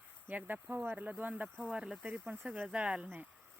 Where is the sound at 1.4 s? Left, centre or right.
Right.